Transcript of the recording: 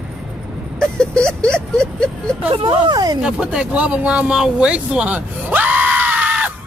Come on. I put that glove around my waistline. Ah!